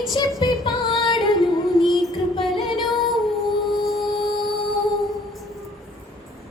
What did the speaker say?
చెప్పి పాడను నీ కృపలను.